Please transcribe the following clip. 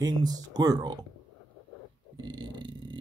King Squirrel.